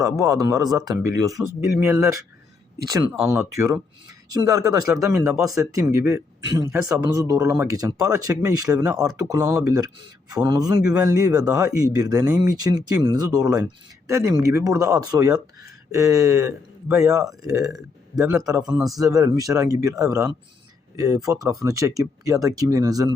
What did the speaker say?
Bu adımları zaten biliyorsunuz. Bilmeyenler için anlatıyorum. Şimdi arkadaşlar, demin de bahsettiğim gibi hesabınızı doğrulamak için para çekme işlevine artı kullanılabilir. Fonunuzun güvenliği ve daha iyi bir deneyim için kimliğinizi doğrulayın. Dediğim gibi burada ad, soyad veya devlet tarafından size verilmiş herhangi bir evran fotoğrafını çekip ya da kimliğinizin.